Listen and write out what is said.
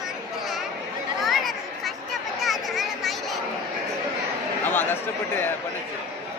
ஆமா, கஷ்டப்பட்டு பண்ணுச்சு.